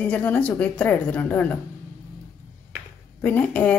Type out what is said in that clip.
Ginger എന്ന് പറഞ്ഞാൽ ചുക്ക് ഇത്ര എടുത്തിട്ടുണ്ട് കണ്ടോ. പിന്നെ.